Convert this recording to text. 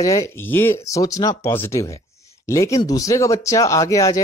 जाए, ये सोचना पॉजिटिव है, लेकिन दूसरे का बच्चा आगे आ जाए।